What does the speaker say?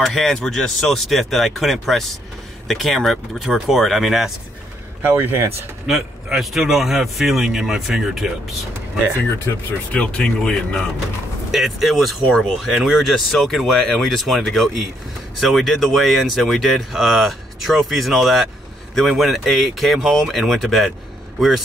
Our hands were just so stiff that I couldn't press the camera to record. I mean, ask, how are your hands? I still don't have feeling in my fingertips. My fingertips are still tingly and numb. It was horrible, and we were just soaking wet, and we just wanted to go eat. So we did the weigh-ins, and we did trophies and all that. Then we went and ate, came home, and went to bed. We were